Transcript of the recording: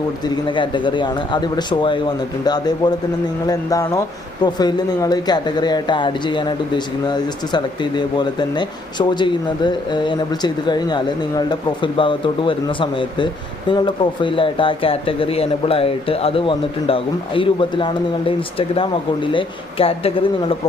കൊടുത്തിരിക്കുന്ന കാറ്റഗറിയാണ്, അതിവിടെ ഷോ ആയി വന്നിട്ടുണ്ട്. അതേപോലെ തന്നെ നിങ്ങൾ എന്താണോ പ്രൊഫൈലിൽ നിങ്ങൾ കാറ്റഗറി ആയിട്ട് ആഡ് ചെയ്യാനായിട്ട് ഉദ്ദേശിക്കുന്നത് അത് ജസ്റ്റ് സെലക്ട് ചെയ്തേപോലെ തന്നെ ഷോ ചെയ്യുന്നത് എനേബിൾ ചെയ്ത് കഴിഞ്ഞാൽ നിങ്ങളുടെ പ്രൊഫൈൽ ഭാഗത്തോട്ട് വരുന്ന സമയത്ത് നിങ്ങളുടെ പ്രൊഫൈലായിട്ട് ആ കാറ്റഗറി എനേബിൾ ആയിട്ട് അത് വന്നിട്ടുണ്ടാകും. ഈ രൂപത്തിലാണ് നിങ്ങളുടെ ഇൻസ്റ്റഗ്രാം അക്കൗണ്ടിലെ കാറ്റഗറി നിങ്ങളുടെ